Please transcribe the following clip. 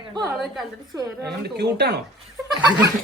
ആളെ കണ്ടിട്ട് ശരി. ക്യൂട്ടാണോ?